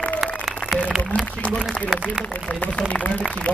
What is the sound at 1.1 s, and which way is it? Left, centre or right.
Speech, left.